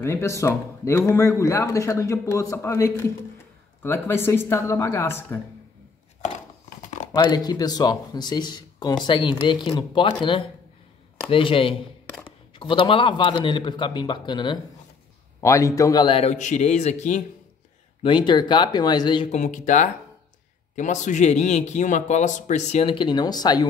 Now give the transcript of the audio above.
Tá bem, pessoal? Daí eu vou mergulhar, vou deixar de um dia pro outro, só pra ver qual é que vai ser o estado da bagaça, cara. Olha aqui, pessoal. Não sei se conseguem ver aqui no pote, né? Veja aí. Acho que eu vou dar uma lavada nele pra ficar bem bacana, né? Olha, então, galera, eu tirei isso aqui do Intercap, mas veja como que tá. Tem uma sujeirinha aqui, uma cola super ciana que ele não saiu.